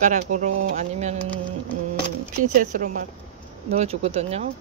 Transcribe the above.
숟가락으로 아니면 핀셋으로 막 넣어주거든요.